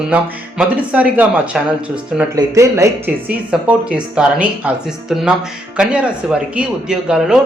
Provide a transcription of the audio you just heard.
మొదటిసారిగా మా ఛానల్ చూస్తున్నట్లయితే లైక్ చేసి సపోర్ట్ చేస్తారని ఆశిస్తున్నాం. కన్యారాశి వారికి ఉద్యోగాలలో